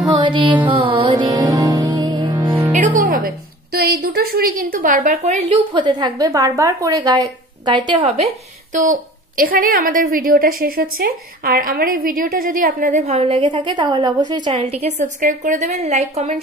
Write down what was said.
হরে হরে, এরকম হবে। তো এই দুটো সুরই কিন্তু বারবার করে লুপ হতে থাকবে, বারবার করে গাইতে হবে। তো এখানে আমাদের ভিডিওটা শেষ হচ্ছে। আর আমার এই ভিডিওটা যদি আপনাদের ভালো লেগে থাকে তাহলে অবশ্যই চ্যানেলটিকে সাবস্ক্রাইব করে দেবেন, লাইক, কমেন্ট।